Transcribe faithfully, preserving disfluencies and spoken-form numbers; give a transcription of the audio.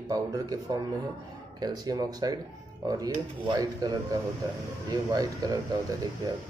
Powder के form में है कैल्शियम ऑक्साइड, और ये वाइट कलर का होता है, ये वाइट कलर का होता है। देखिए आप।